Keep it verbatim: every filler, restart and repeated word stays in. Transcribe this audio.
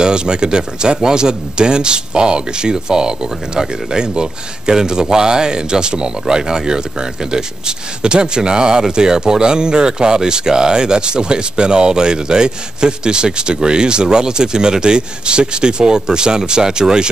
Does make a difference. That was a dense fog, a sheet of fog over mm-hmm. Kentucky today, and we'll get into the why in just a moment. Right now, here are the current conditions. The temperature now out at the airport under a cloudy sky. That's the way it's been all day today, fifty-six degrees. The relative humidity, sixty-four percent of saturation.